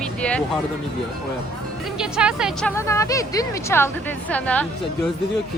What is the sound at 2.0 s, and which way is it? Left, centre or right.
Speech, centre.